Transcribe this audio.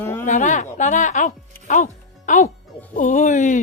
ดาด้าดาด้าเอาเอาเอาอุ้ย